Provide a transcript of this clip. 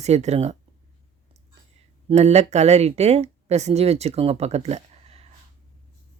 சேர்த்துருங்க. நல்லா கலரிட்டு பிசைஞ்சு வச்சுக்கோங்க பக்கத்தில்.